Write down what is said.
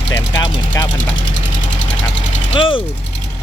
699,000 บาท นะครับ เออ